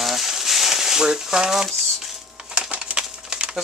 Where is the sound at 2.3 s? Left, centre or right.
Centre.